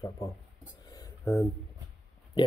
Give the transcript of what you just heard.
Scrap pile. Yeah,